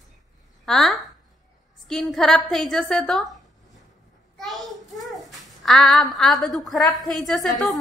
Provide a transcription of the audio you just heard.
હા, સ્કિન ખરાબ થઈ જશે તો? આ બધું ખરાબ થઈ જશે તો?